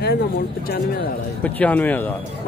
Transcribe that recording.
ایہدا مل 95,000 ہے۔ 95,000۔